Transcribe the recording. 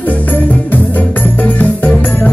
(no speech)